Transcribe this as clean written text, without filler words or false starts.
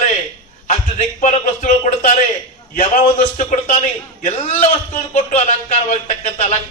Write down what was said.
ಅಷ್ಟು ದಿಕ್ಪಾಲಕ ವಸ್ತುಗಳು ಕೊಡ್ತಾರೆ, ಯಮ ಒಂದು ವಸ್ತು ಕೊಡ್ತಾನೆ, ಎಲ್ಲ ವಸ್ತುಗಳನ್ನು ಕೊಟ್ಟು ಅಲಂಕಾರವಾಗಿರ್ತಕ್ಕಂಥ ಅಲಂಕಾರ.